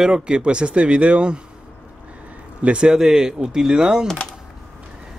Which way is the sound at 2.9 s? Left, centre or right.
Centre.